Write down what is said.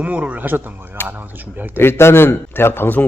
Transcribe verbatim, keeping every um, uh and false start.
뭐를 하셨던 거예요? 아나운서 준비할 때? 일단은 대학 방송.